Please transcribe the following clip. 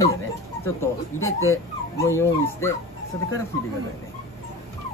いでね、ちょっと入れて、もう用意して、それから吹いてくださいね。